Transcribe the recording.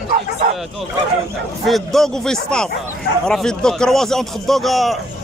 Ex dogue. في ال dogue وفي staff، راه في ال dogue croisé entre ال dogue.